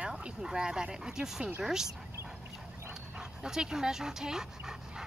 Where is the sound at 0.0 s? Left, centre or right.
Centre.